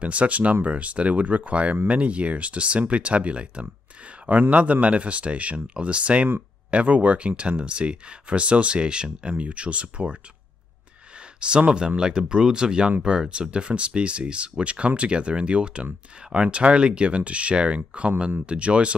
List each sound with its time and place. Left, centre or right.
0.0 s speech: right
11.3 s speech: centre